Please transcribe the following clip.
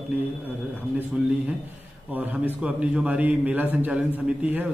हमने सुन ली है और हम इसको अपनी जो हमारी मेला संचालन समिति है।